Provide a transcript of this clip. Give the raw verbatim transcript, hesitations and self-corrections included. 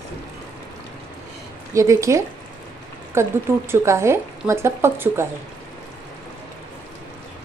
ये देखिए, कद्दू टूट चुका है, मतलब पक चुका है।